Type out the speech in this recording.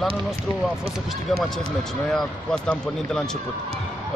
Planul nostru a fost să câștigăm acest meci. Noi cu asta am pornit de la început.